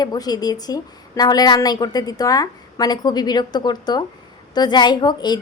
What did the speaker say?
বসিয়ে দিয়েছি, না হলে রান্নাই করতে দিত না, মানে খুবই বিরক্ত করতো। তো যাই হোক, এই।